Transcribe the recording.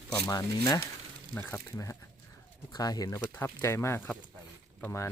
ประมาณนี้นะครับใช่ไหมฮะ ลูกค้าเห็นแล้วประทับใจมากครับ ประมาณ